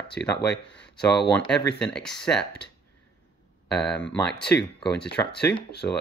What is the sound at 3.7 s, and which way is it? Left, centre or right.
Speech, centre.